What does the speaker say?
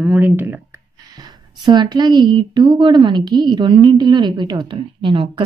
మూడింటిలో. సో అట్లాగే ఈ 2 కూడా మనకి ఈ రెండింటిలో రిపీట్ అవుతుంది. నేను ఒక్క